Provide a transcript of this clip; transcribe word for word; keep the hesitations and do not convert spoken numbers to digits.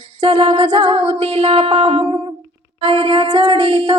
चला ग जाऊ तिला पाहू. पायऱ्या चढीत.